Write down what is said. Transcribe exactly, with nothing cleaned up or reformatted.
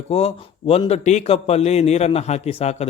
ಒಂದು ಟೀ ಕಪ್ಪಲ್ಲಿ ನೀರನ್ನು ಹಾಕಿ ಸಾಕೋದು.